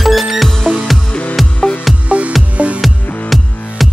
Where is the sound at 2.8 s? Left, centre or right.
Centre.